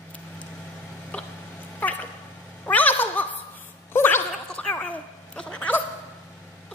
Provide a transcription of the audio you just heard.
Okay. The last one. Why did I say this? Who died in this picture? Oh, I forgot that.